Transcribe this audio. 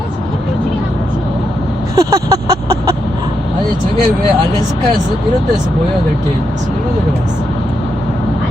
아니, 저게 왜 알래스카에서 이런 데서 보여야 될 게 일로 내려왔어?